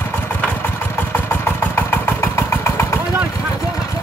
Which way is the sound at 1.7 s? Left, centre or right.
Left.